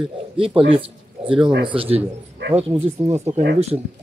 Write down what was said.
И полив зеленого насаждения. Поэтому здесь у нас только не вышли.